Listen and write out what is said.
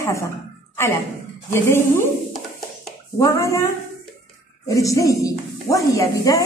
على يديه وعلى رجليه، وهي بداية.